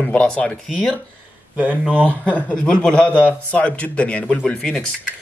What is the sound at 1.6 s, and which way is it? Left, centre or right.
Speech, right.